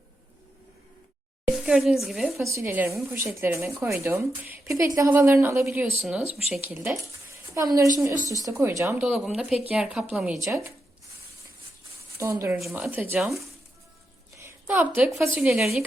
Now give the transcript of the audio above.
Gördüğünüz gibi fasulyelerimin poşetlerine koydum. Pipetle havalarını alabiliyorsunuz bu şekilde. Ben bunları şimdi üst üste koyacağım. Dolabımda pek yer kaplamayacak. Dondurucuma atacağım. Ne yaptık? Fasulyeleri